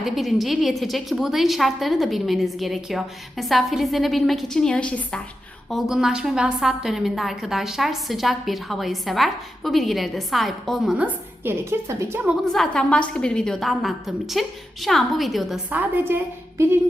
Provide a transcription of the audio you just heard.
Birinci yıl yetecek ki buğdayın şartlarını da bilmeniz gerekiyor. Mesela filizlenebilmek için yağış ister. Olgunlaşma ve hasat döneminde arkadaşlar sıcak bir havayı sever. Bu bilgilere de sahip olmanız gerekir tabii ki ama bunu zaten başka bir videoda anlattığım için şu an bu videoda sadece birinci